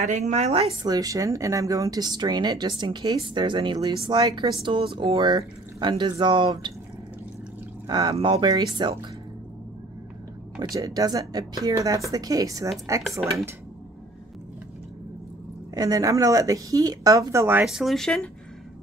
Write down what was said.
Adding my lye solution, and I'm going to strain it just in case there's any loose lye crystals or undissolved mulberry silk, which it doesn't appear that's the case, so that's excellent. And then I'm going to let the heat of the lye solution